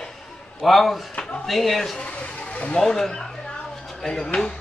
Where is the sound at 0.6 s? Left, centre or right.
Centre.